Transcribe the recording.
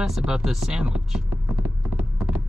About this sandwich.